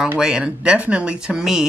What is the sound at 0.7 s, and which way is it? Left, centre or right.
Speech, right.